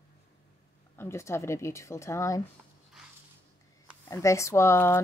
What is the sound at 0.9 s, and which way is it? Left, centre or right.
Speech, centre.